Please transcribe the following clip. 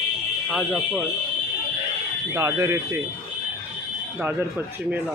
आज आपण दादर येथे, दादर पश्चिमेला.